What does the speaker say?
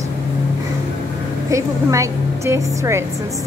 People can make death threats and